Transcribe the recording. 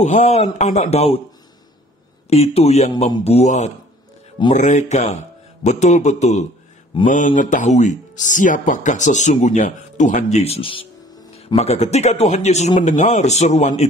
Tuhan, anak Daud. Itu yang membuat mereka betul-betul mengetahui siapakah sesungguhnya Tuhan Yesus. Maka ketika Tuhan Yesus mendengar seruan itu,